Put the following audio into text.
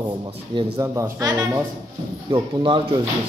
Olmaz. Yerinizdən danışmaq olmaz. Yox, bunları gözləyin.